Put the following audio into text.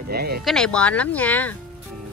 Cái này bền lắm nha.